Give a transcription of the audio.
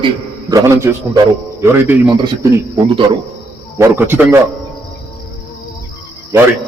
గ్రహణం చేసుకుంటారో, ఎవరైతే ఈ మంత్రశక్తిని పొందుతారో వారు ఖచ్చితంగా వారి